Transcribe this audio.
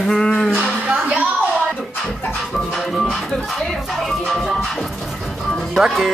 Danke.